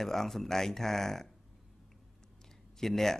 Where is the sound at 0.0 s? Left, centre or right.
Centre.